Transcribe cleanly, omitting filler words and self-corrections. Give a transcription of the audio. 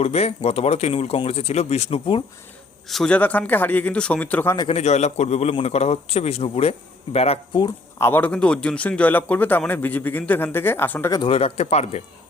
করবে। গতবারও তৃণমূল কংগ্রেসে ছিল বিষ্ণুপুর। সুজাতা খানকে হারিয়ে কিন্তু সৌমিত্র খান এখানে জয়লাভ করবে বলে মনে করা হচ্ছে বিষ্ণুপুরে। ব্যারাকপুর আবারও কিন্তু অর্জুন সিং জয়লাভ করবে, তার মানে বিজেপি কিন্তু এখান থেকে আসনটাকে ধরে রাখতে পারবে।